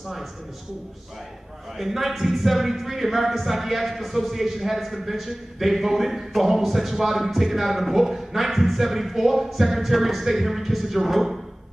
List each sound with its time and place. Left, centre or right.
1.8 s speech: centre